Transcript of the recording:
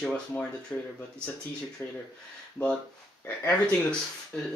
There was more in the trailer, but it's a teaser trailer. But everything looks.